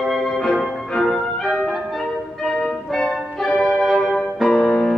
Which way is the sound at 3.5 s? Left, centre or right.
Left.